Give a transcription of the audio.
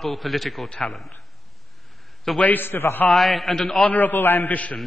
Political talent. The waste of a high and an honourable ambition.